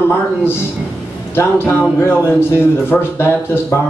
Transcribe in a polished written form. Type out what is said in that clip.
Martin's Downtown Grill into the First Baptist Bar.